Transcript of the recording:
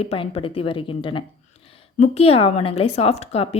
பயன்படுத்தி வருகின்றன. முக்கிய ஆவணங்களை சாஃப்ட் காப்பி.